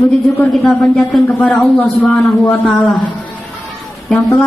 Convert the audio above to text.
Puji syukur kita panjatkan kepada Allah Subhanahu wa Ta'ala yang telah